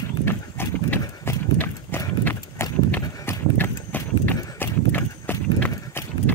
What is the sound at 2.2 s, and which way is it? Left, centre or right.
Horse, left.